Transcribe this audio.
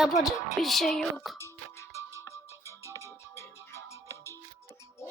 Yapacak bir şey yok.